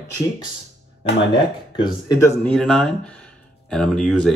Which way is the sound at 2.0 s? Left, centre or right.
Centre.